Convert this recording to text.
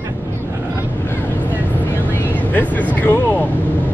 This is cool.